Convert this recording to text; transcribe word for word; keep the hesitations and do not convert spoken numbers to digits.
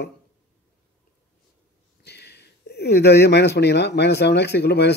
இதை மைனஸ் பண்ணிங்கன்னா minus seven x equal minus.